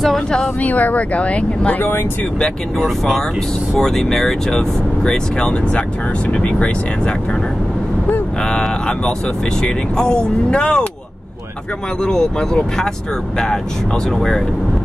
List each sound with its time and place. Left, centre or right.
0.6 s speech: left
3.7 s speech: centre
8.5 s speech: centre
12.0 s speech: centre
14.1 s speech: centre